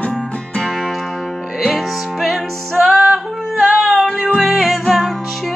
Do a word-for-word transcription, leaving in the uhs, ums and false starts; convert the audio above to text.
It's been so lonely without you.